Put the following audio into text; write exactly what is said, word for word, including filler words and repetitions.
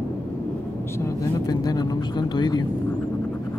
σαράντα ένα πενήντα ένα, νόμιζα ήταν το ίδιο.